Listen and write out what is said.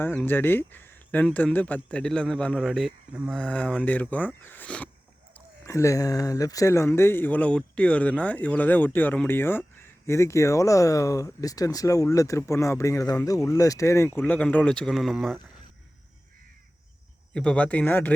5 அடி, லென்த் வந்து 10 அடியிலேருந்து 11 அடி நம்ம வண்டி இருக்கும். இல்லை லெஃப்ட் சைடில் வந்து இவ்வளோ ஒட்டி வருதுன்னா இவ்வளோ தான் ஒட்டி வர முடியும். இதுக்கு எவ்வளோ டிஸ்டன்ஸில் உள்ளே திருப்பணும் அப்படிங்கிறத வந்து உள்ளே ஸ்டேரிங்குள்ளே கண்ட்ரோல் வச்சுக்கணும் நம்ம. இப்போ பார்த்தீங்கன்னா.